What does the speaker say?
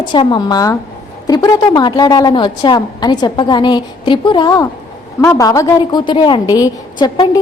వచ్చామమ్మా, త్రిపురతో మాట్లాడాలని వచ్చాం అని చెప్పగానే, త్రిపుర మా బావగారి కూతురే అండి, చెప్పండి.